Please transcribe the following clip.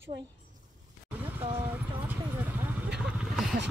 Chuối. Nó to chó rồi đó.